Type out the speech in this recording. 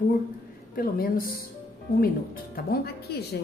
Por pelo menos um minuto, tá bom? Aqui, gente.